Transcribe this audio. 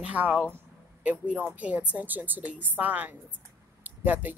How if we don't pay attention to these signs, that the